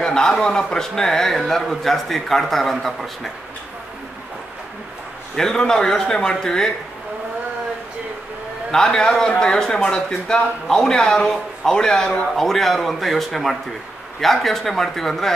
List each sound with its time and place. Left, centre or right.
0.0 s a man's voice: centre
5.3 s a man's voice: centre
8.7 s a man's voice: centre
12.4 s speech: centre